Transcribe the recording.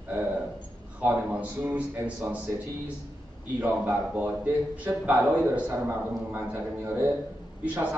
خانمانسوز، انسان ستیز، ایران برباده، چه بلایی داره سر مردم اون منطقه میاره، بیش از.